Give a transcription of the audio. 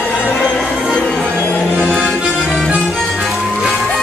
(no speech)